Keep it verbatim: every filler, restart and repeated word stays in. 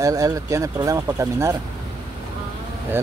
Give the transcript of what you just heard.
Él, él tiene problemas para caminar. Él.